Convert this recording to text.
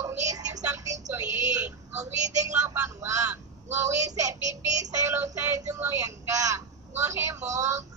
Wi siu sam ting choi, ngo wi deng lo pan wa, ngo wi se pi pi sai lo chai jung lo yang ka, ngo he mong.